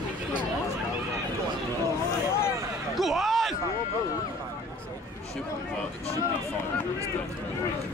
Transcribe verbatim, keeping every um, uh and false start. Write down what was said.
Go on! Should be, well, it should be five minutes, but it's more like.